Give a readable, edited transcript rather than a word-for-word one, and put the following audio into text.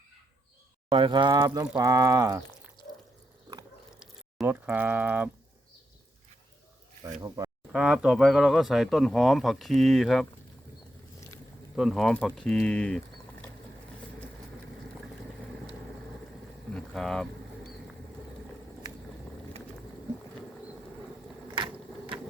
ไปครับน้ำปลา รสครับ ใส่เข้าไปครับต่อไปก็เราก็ใส่ต้นหอมผักชีครับ ต้นหอมผักชี นะครับ